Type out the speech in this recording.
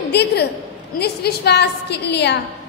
दीर्घ निश्वास लिया।